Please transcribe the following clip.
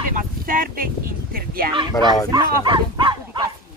Ma se serve interviene. Brava, se no fate un sacco di casino.